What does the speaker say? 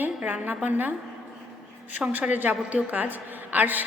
রান্নাবান্না, সংসারের যাবতীয় কাজ। আর।